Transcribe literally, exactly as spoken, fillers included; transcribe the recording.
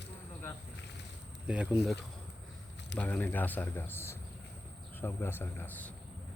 এখন দেখো বাগানে গাছ আর গাছ, সব গাছ আর গাছ।